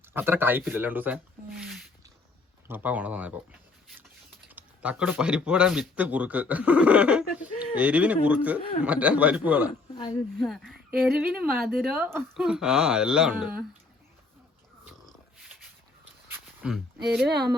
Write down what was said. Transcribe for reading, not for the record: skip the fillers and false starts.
അത്ര കയ്പില്ലല്ലോ 2 ദിവസം. അപ്പ കൊണ്ടു തന്നപ്പോ തക്കട് പരിപ്പ് വട വിത്ത് കുറുക്ക്, എരിവിന് കുറുക്ക്, മറ്റേ പരിപ്പ് വട. എരിവിന് മധുരോ. ആ, എല്ലാം ഉണ്ട്. എരിവാകുമ്പോ.